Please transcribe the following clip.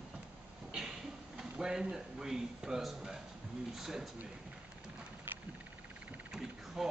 When we first met, you said to me, because